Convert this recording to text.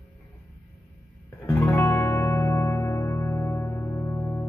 (no speech)